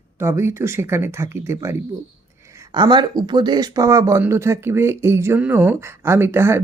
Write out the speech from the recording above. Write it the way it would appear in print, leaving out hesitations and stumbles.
তবেই তো সেখানে থাকিতে পারিব। আমার উপদেশ পাওয়া বন্ধ থাকিবে, এই জন্য আমি তাহার।